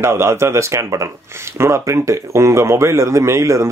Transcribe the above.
ரெண்டாவது அதுதான் இந்த ஸ்கேன் பட்டன். மூணாவது பிரிண்ட், உங்கள் மொபைல்ல இருந்து மெயில இருந்து.